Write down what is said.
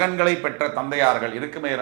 மகன்களை பெற்ற தந்தையார்கள் இருக்குமே.